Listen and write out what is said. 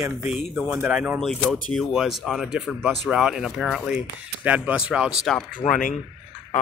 The one that I normally go to was on a different bus route, and apparently that bus route stopped running.